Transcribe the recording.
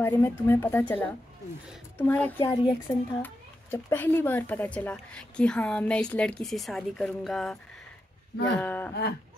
बारे में तुम्हें पता चला, तुम्हारा क्या रिएक्शन था जब पहली बार पता चला कि हाँ मैं इस लड़की से शादी करूँगा या?